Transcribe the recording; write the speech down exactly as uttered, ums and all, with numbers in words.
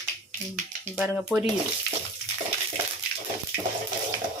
ம், பாருங்கள், பொரியுது.